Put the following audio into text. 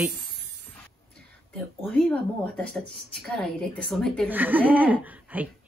で、帯はもう私たち力入れて染めてるので、はい。